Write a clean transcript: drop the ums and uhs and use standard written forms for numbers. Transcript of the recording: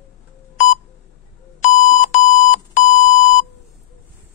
(no speech)